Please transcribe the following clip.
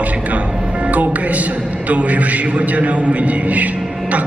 Říká, koukej se, to už v životě neuvidíš. Tak.